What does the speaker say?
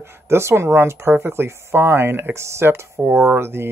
This one runs perfectly fine except for the